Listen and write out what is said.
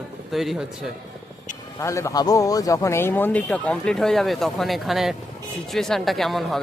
তৈরি হচ্ছে। তাহলে ভাবো যখন এই মন্দিরটা কমপ্লিট হয়ে যাবে তখন এখানে সিচুয়েশানটা কেমন হবে।